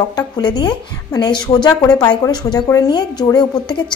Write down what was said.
লকটা খুলে দিয়ে মানে সোজা করে পায়ে করে সোজা করে নিয়ে জোরে উপর থেকে।